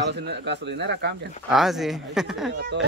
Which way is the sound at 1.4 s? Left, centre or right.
Centre.